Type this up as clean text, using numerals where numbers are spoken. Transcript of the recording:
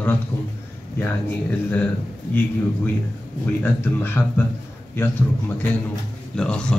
حضراتكم يعني اللي يجي ويقدم محبة يترك مكانه لآخر.